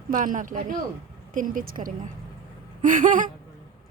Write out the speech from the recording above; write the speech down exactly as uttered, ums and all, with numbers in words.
బాగున్నారు, తినిపించుకోరు ఇంకా.